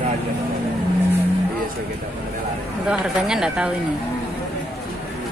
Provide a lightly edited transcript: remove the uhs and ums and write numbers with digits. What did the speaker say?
Untuk harganya enggak tahu ini.